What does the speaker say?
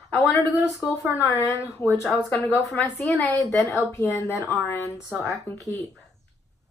I wanted to go to school for an RN, which I was going to go for my CNA, then LPN, then RN, so I can keep